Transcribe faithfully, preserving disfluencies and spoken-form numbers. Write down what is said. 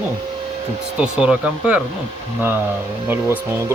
Ну, тут сто сорок ампер, ну, на нуль вісім.